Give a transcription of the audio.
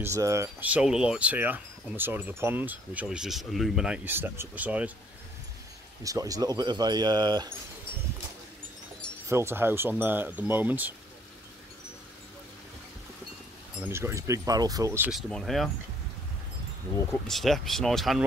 His solar lights here on the side of the pond, which obviously just illuminate his steps up the side. He's got his little bit of a filter house on there at the moment. And then he's got his big barrel filter system on here. You walk up the steps, nice hand.